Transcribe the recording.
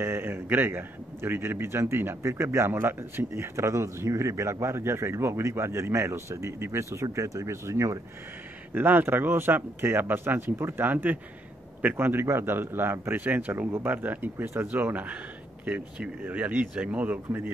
Greca, di origine bizantina, per cui abbiamo, tradotto significherebbe la guardia, cioè il luogo di guardia di Melos, di questo soggetto, di questo signore. L'altra cosa che è abbastanza importante per quanto riguarda la presenza longobarda in questa zona, che si realizza in modo, come dire,